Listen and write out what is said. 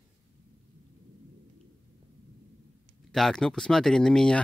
Так, ну посмотри на меня.